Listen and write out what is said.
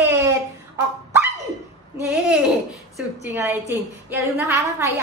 ตออกไป นี่ สุดจริงอะไรจริง อย่าลืมนะคะถ้าใครอยาก